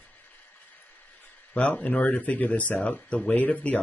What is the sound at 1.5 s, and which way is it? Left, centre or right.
Speech, left.